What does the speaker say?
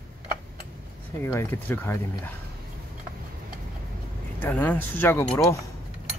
세 개가 이렇게 들어가야 됩니다. 일단은 수작업으로.